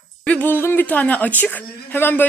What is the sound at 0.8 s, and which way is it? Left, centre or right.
A woman's voice, left.